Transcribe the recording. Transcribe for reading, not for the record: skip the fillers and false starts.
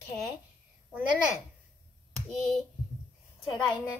이렇게 오늘은 이 제가 있는.